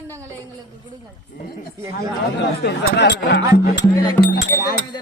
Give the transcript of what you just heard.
எங்களுக்கு கொடுங்கள்.